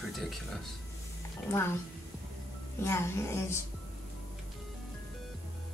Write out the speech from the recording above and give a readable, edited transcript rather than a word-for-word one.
Ridiculous. Wow. Yeah, it is.